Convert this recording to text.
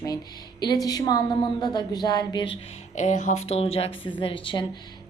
İletişim anlamında da güzel bir hafta olacak sizler için.